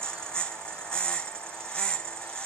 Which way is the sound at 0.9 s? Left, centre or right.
Left.